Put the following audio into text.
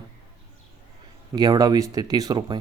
घेवडा 20 ते 30 रुपये.